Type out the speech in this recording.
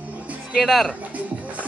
Skater.